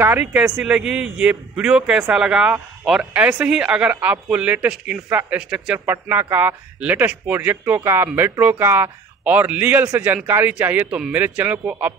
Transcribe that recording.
जानकारी कैसी लगी, ये वीडियो कैसा लगा, और ऐसे ही अगर आपको लेटेस्ट इंफ्रास्ट्रक्चर पटना का, लेटेस्ट प्रोजेक्टों का, मेट्रो का और लीगल से जानकारी चाहिए तो मेरे चैनल को अब।